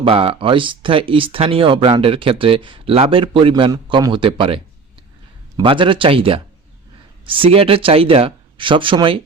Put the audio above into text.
বা স্থানীয় ব্র্যান্ডের ক্ষেত্রে লাভের পরিমাণ কম হতে পারে। বাজারের চাহিদা। সিগারেটের চাহিদা সবসময়।